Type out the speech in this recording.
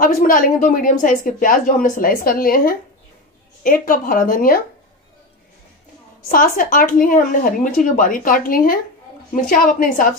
अब इसमें डालेंगे 2 मीडियम साइज के प्याज जो हमने स्लाइस कर लिए हैं, 1 कप हरा धनिया, 7 से 8 ली हैं हमने हरी मिर्ची जो बारीक काट ली हैं। मिर्ची आप अपने हिसाब